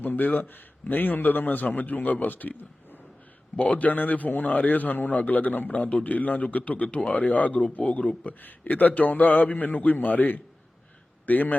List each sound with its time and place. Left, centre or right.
0.0 s a man's voice: left